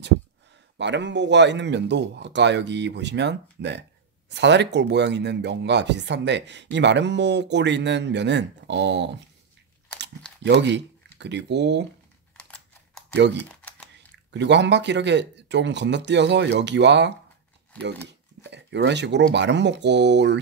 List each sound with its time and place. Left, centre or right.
0.7 s speech: right
10.4 s speech: right
12.4 s typing: centre
13.1 s speech: right